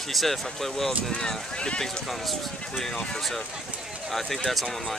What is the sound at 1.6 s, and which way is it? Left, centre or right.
Speech, left.